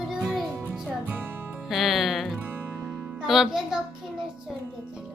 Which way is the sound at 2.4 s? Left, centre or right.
Right.